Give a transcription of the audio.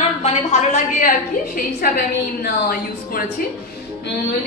মানে ভালো লাগে আর কি, সেই হিসাবে আমি ইউজ করেছি। নইলে।